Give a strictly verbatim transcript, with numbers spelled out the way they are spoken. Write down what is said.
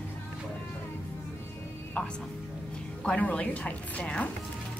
Awesome. Go ahead and roll your tights down.